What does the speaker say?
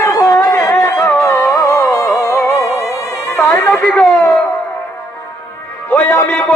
ভরে গো। তাই নাকি গো? ওই আমি।